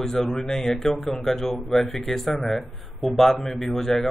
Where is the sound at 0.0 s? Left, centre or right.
Centre.